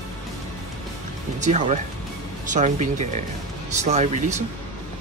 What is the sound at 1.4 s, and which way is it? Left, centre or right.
Speech, centre.